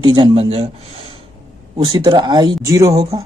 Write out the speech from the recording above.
Antigen बन जाएगा। उसी तरह I0 होगा।